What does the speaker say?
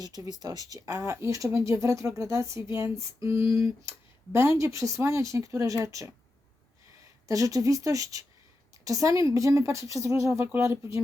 Rzeczywistości, a jeszcze będzie w retrogradacji, więc będzie przysłaniać niektóre rzeczy. Ta rzeczywistość, czasami będziemy patrzeć przez różowe okulary,